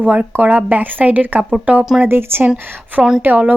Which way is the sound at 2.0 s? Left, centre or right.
Right.